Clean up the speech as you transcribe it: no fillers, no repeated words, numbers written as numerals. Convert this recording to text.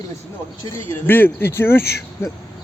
Bak içeriye girelim. 1, 2, 3.